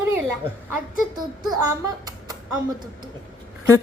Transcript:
അങ്ങനെയല്ല, അച്ഛ തൊത്ത്, അമ്മ അമ്മ തൊത്തു.